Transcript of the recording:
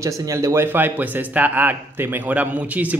Señal de Wi-Fi, pues esta app te mejora muchísimo.